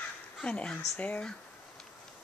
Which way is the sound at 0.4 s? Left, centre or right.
Centre.